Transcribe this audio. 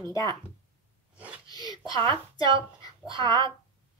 과학.